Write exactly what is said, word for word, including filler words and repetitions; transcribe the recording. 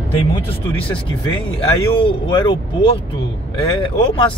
Tem muitos turistas que vêm, aí o, o aeroporto é ou